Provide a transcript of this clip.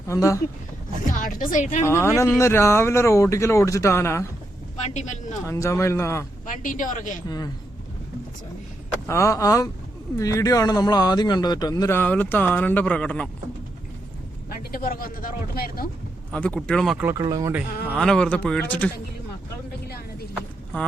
എന്താ? കാടിന്റെ സൈഡാണ്. ആന ഇന്ന് രാവിലെ ഒരു ഓട്ടിക്കൽ ഓടിച്ചിട്ട് ആന വണ്ടി മരുന്നോ? 5-ാം മൈലിന്ന്. വണ്ടീന്റെ പുറകെ. ആ വീഡിയോ ആണ് നമ്മൾ ആദ്യം കണ്ടത് കേട്ടോ. ഇന്ന് രാവിലത്തെ ആനന്റെ പ്രകടനം. വണ്ടിന്റെ പുറകെ വന്നതാ റോഡുമായിരുന്നു. അത് കുട്ടികളും മക്കളൊക്കെ ഉള്ളത് കൊണ്ടേ ആന വെറുതെ പേടിച്ചിട്ട്. മക്കളുണ്ടെങ്കിൽ ആന തിരിയും.